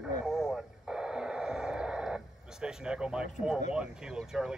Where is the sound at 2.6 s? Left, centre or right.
Centre.